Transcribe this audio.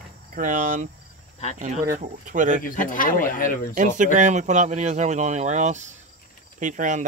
Patreon, and Twitter. I think he's getting a little ahead of himself. Instagram, we put out videos there. We don't anywhere else. Patreon.